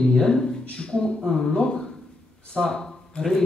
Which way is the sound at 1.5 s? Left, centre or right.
Centre.